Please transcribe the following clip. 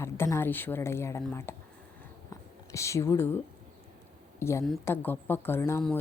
అర్ధనారీశ్వరుడు అయ్యాడనమాట. శివుడు ఎంత గొప్ప కరుణామూర్తి.